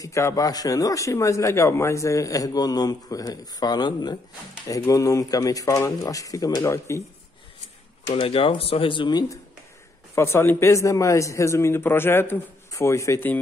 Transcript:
Ficar abaixando. Eu achei mais legal, mais ergonômico falando, né? Ergonomicamente falando, eu acho que fica melhor aqui. Ficou legal, só resumindo. Falta só a limpeza, né? Mas resumindo o projeto, foi feito em